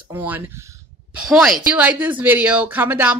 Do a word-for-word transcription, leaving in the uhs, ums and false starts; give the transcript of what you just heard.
On point. If you like this video, comment down.